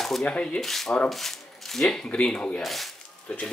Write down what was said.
हो गया है ये, और अब ये ग्रीन हो गया है। तो चलिए।